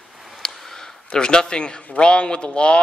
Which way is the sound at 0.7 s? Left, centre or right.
Centre.